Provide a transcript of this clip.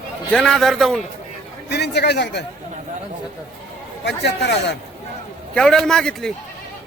जनाधार दौंड. तिन्हींचं काय सांगताय? 75,000. केवढ्याला मागितली?